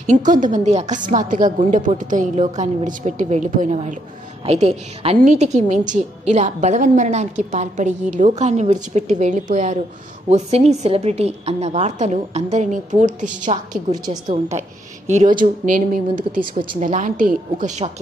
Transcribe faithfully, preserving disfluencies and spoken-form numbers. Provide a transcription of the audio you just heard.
ఇంకొంతమంది అకస్మాత్తుగా గుండెపోటుతో ఈ లోకాన్ని విడిచిపెట్టి వెళ్ళిపోయిన వాళ్ళు. అయితే అన్నిటికీ మించి ఇలా బలవన్మరణానికి పాల్పడి ఈ లోకాన్ని విడిచిపెట్టి వెళ్ళిపోయారు ఓ సినీ సెలబ్రిటీ అన్న వార్తలు అందరినీ పూర్తి షాక్కి గురిచేస్తూ ఉంటాయి. ఈరోజు నేను మీ ముందుకు తీసుకొచ్చింది అలాంటి ఒక షాకింగ్.